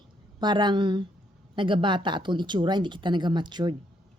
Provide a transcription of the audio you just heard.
Parang nagabata aton itsura, hindi kita naga-matured.